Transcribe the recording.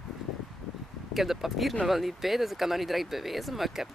Ik heb de papieren nog wel niet bij, dus ik kan dat niet direct bewijzen, maar ik heb